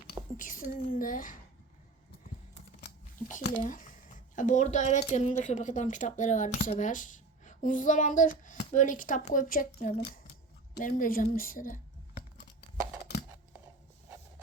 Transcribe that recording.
İkisinin de ikili. Ha, bu arada evet, yanımda Köpek Adam kitapları var bu sefer. Uzun zamandır böyle kitap koyup çekmiyordum. Benim de canım istedi.